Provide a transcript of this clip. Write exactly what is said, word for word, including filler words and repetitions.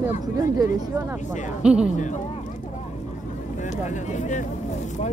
불연재를 씌워놨거나.